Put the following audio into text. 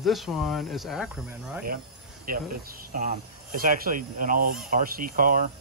This one is Ackerman, right? Yep. Yep. It's actually an old RC car.